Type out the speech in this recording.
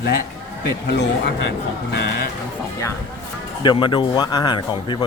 และเป็ดพะโล้อาหารของคุณน้าทั้งสองอย่าง เดี๋ยวมาดูว่าอาหารของพี่เบิ